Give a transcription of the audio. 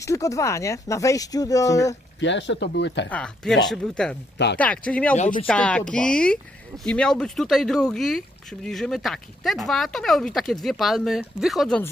Tylko dwa, nie? Na wejściu do... Pierwsze to były te. A, pierwszy był ten. Tak. Tak, czyli miał być taki i miał być tutaj drugi, przybliżymy taki. Te dwa to miały być takie dwie palmy, wychodząc.